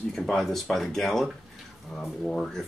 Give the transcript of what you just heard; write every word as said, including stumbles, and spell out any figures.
You can buy this by the gallon, um, or if